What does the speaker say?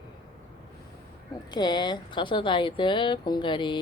이렇게 다섯 아이들 분갈이.